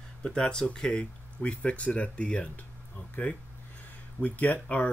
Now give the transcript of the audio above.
But that's okay. We fix it at the end. Okay? We get our